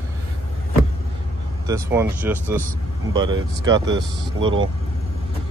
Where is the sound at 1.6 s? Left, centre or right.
Centre.